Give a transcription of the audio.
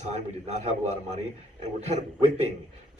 Time. We did not have a lot of money, and we're kind of whipping.